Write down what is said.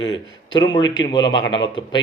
திருமுழுக்கின் மூலமாக நமக்கு.